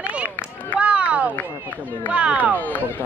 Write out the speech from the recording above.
Wow! Wow!